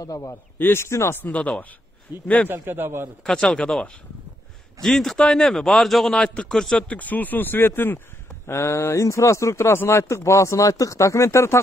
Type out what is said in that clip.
Да бар. Эшиктин астында да бар. Качалка да бар. Качалка да бар. Жыйынтыктайын эми, бар жогун айттык, көрсөттүк, суусун, светин, инфраструктурасын айттык, баасын айттык, документтери.